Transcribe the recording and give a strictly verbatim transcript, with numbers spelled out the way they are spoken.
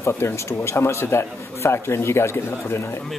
Up there in Storrs. How much did that factor into you guys getting up for tonight? I mean,